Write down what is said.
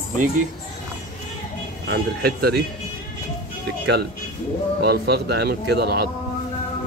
نيجي عند الحتة دي في الكلب، هو الفخذ عامل كده العظم.